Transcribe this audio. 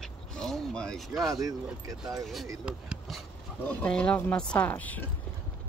Oh my God, this is what can I weigh. Look. They love massage.